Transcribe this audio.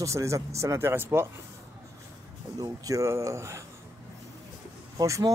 Ça l'intéresse pas. Donc, franchement.